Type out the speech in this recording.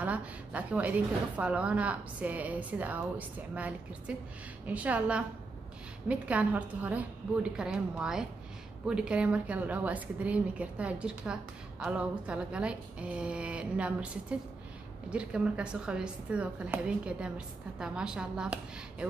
Laakiin waa idinkaga faaloona sida aa u isticmaali kartid, insha Allah. Midkan horta hore body cream waaye. Body cream marka la dhaho, waa iska dareemi kartaa, jirka aa loogu talagalay inaa marsatid jirka markaas u qabaysatid oo kale habeenkii hadaa marsatid hataa, maasha Allah.